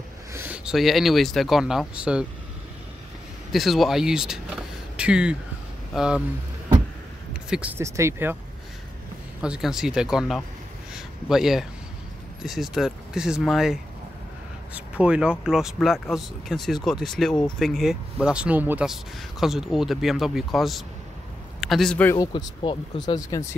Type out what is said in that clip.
So yeah, anyways, they're gone now. So this is what I used to fix this tape here. As you can see, they're gone now. But yeah, this is my spoiler, gloss black. As you can see, it's got this little thing here, but that's normal. That's comes with all the BMW cars. And this is a very awkward spot because, as you can see,